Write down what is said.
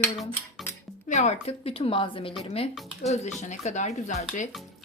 Ve artık bütün malzemelerimi özleşene kadar güzelce